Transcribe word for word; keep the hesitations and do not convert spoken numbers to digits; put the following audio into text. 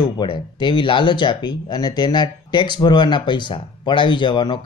પડે તેવી લાલચ આપી અને તેના ટેક્સ ભરવાના પૈસા પડાવી જવાનો.